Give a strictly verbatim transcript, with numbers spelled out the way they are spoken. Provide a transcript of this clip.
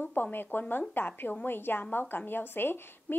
ป่อแม่กวนเมืองตาเพียวมวยยาเมากำเยาเสมี